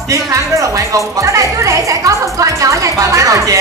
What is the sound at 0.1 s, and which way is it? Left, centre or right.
A woman's voice, right.